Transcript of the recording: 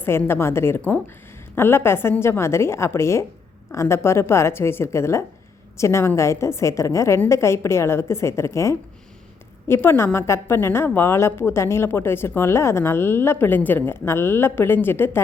சேர்ந்த மாதிரி இருக்கும். நல்லா பிசைஞ்ச மாதிரி அப்படியே அந்த பருப்பு அரைச்சி வச்சுருக்கிறதுல சின்ன வெங்காயத்தை சேர்த்துருங்க. 2 கைப்பிடி அளவுக்கு சேர்த்துருக்கேன். இப்போ நம்ம கட் பண்ணினா வாழைப்பூ தண்ணியில் போட்டு வச்சுருக்கோம்ல, அதை நல்லா பிழிஞ்சிருங்க. நல்லா பிழிஞ்சிட்டு.